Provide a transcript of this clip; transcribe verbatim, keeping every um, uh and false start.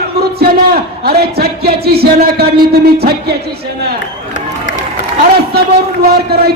अमृत सेना. अरे, छक्क्याची सेना काढली तुम्ही, छक्क्याची सेना. अरे, समोरून वार करायची.